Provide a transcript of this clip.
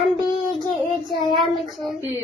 1, 2, 3 sayar mısın? 1.